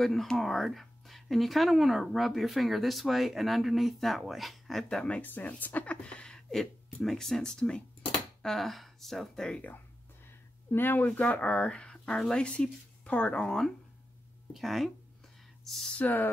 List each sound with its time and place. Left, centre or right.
0.0 s speech: centre
4.8 s speech: centre
5.2 s speech: left; by 9.6 s centre
10.7 s speech: left
11.1 s speech: left; by 15.9 s centre
15.9 s speech: left